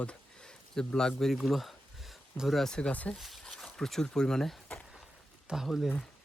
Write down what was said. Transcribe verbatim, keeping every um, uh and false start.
যে ব্ল্যাকবেরিগুলো ধরে আছে গাছে প্রচুর পরিমাণে। তাহলে।